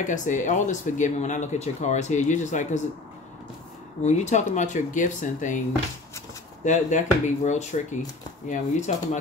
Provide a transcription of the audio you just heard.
Like I said, all is forgiven when I look at your cards here. You're just like, because when you talk about your gifts and things, that can be real tricky. Yeah, when you're talking about